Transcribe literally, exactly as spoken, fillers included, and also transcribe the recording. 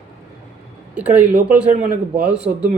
ఇక్కడ ఈ లోపల సైడ్ మనకి బాల్స్ వద్దు.